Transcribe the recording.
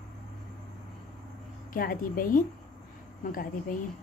قاعد يبين؟ ما قاعد يبين.